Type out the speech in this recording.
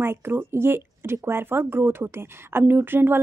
Micro, ये require for growth होते हैं। अब न्यूट्रिएंट वाला।